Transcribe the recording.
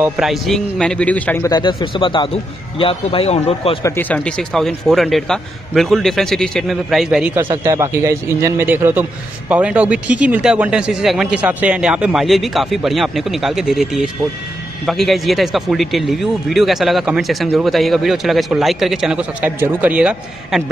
Pricing मैंने video की starting बताया था, फिर से बता दूं, ये आपको भाई on road cost करती है 76,400 का। बिल्कुल different city state में भी प्राइस वेरी कर सकता है। बाकी गाइस इंजन में देख रहे हो तो power and torque भी ठीक ही मिलता है 110 cc segment के हिसाब से। एंड यहाँ पे माइलेज भी काफ़ी बढ़िया अपने को निकाल के दे देती है स्पोर्ट। बाकी गाइस ये था इसका full detail review. Video कैसा लगा कमेंट सेक्शन में जरूर बताइएगा। वीडियो अच्छा लगा इसको लाइक करके चैनल को सब्सक्राइब जरूर करिएगा। एंड।